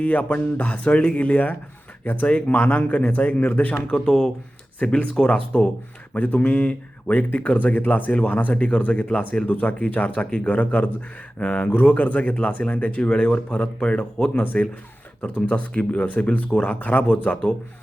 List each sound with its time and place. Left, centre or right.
0.0 s speech: left
4.0 s speech: centre
4.8 s speech: left